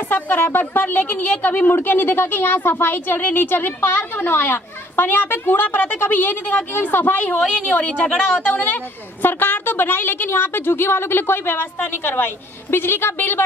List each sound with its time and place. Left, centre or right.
0.1 s a woman's voice: left
8.5 s a woman's voice: left